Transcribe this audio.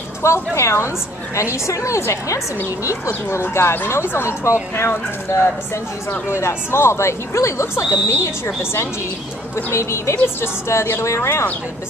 12 pounds, and he certainly is a handsome and unique looking little guy. We know he's only 12 pounds, and Basenjis aren't really that small, but he really looks like a miniature Basenji with maybe it's just the other way around.